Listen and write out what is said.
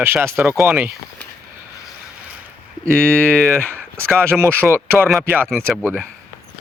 Шестеро коней. І скажемо, що Чорна п'ятниця буде.